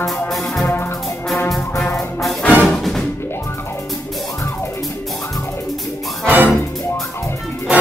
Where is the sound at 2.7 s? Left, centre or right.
Centre.